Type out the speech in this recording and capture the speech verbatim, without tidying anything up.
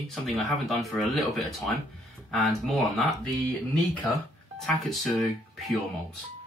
Something I haven't done for a little bit of time, and more on that, the Nikka Taketsuru Pure Malt.